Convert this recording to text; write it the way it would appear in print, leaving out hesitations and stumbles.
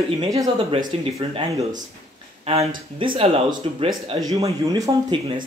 Images of the breast in different angles, and this allows to breast assume a uniform thickness.